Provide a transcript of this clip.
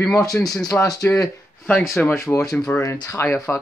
Been watching since last year. Thanks so much for watching for an entire fucking.